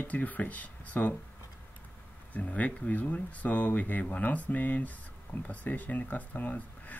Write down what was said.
Refresh. So zimeweka vizuri. So we have announcements, compensation, customers.